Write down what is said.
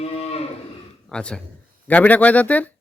আচ্ছা, গাভীটা কয় দাঁতের?